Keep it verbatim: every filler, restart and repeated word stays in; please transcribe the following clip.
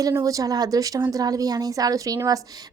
నువ్వు చాలా అదృష్టవంతురాలివి అనేసాడు శ్రీనివాస్.